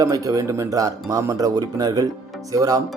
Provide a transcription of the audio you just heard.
அமைக்க வேண்டும் என்றார். மாமன்ற உறுப்பினர்கள் சிவராம்,